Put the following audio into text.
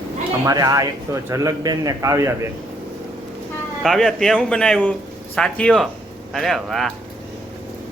અમારે આ એક તો ઝલકબેન ને કાવ્યાબેન. કાવ્યા, તે શું બનાવ્યું? સાથીઓ, અરે વાહ.